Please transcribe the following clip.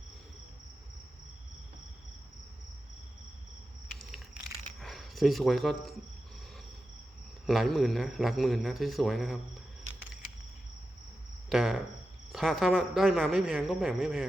สวยๆก็ หลายหมื่นนะหลักหมื่นนะที่สวยนะครับ แต่ ถ้าว่าได้มาไม่แพงก็แบ่งไม่แพง